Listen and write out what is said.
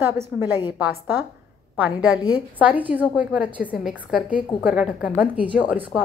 आप इसमें मिलाइए पास्ता, पानी डालिए, सारी चीज़ों को एक बार अच्छे से मिक्स करके कुकर का ढक्कन बंद कीजिए और इसको।